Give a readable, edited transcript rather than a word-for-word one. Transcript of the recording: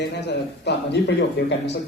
น่าจะกลับมาที่ประโยคเดียวกันเมื่อสัก